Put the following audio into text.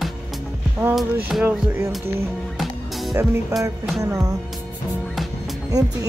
All the shelves are empty. 75% off. Empty,